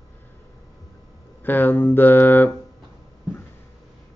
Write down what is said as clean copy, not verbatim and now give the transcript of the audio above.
And